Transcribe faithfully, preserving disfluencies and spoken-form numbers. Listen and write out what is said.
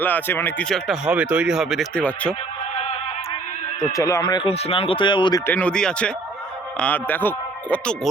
আছে, মানে কিছু একটা হবে, তৈরি হবে, দেখতে পাচ্ছ। তো চলো আমরা এখন স্নান করতে যাবো, ওদিকটায় নদী আছে। আর দেখো কত।